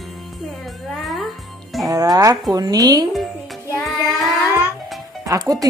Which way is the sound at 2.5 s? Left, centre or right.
Right.